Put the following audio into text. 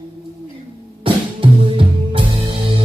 (no speech)